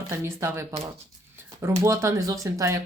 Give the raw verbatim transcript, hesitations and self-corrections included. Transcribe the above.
Міста випала. Робота не зовсім та,